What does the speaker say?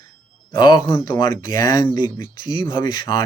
তখন তোমার জ্ঞান দেখবে কিভাবে।